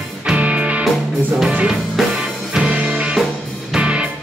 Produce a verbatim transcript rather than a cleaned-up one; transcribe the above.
Is that what you?